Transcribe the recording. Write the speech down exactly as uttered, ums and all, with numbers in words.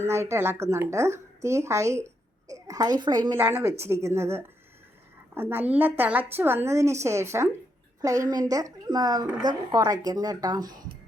നന്നായിട്ട് ഇളക്കുന്നുണ്ട്. തീ high high ഫ്ലെയിമിലാണ് വെച്ചിരിക്കുന്നത്. നല്ല തിളച്ച് വന്നതിന് ശേഷം ഫ്ലെയിമിന്റെ ഇത് കുറയ്ക്കും കേട്ടോ.